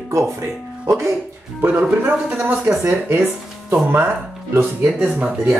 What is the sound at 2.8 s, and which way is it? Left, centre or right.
Speech, right.